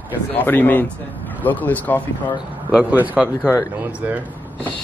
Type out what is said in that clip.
What do you mean? Localist coffee cart. Localist coffee cart. No one's there.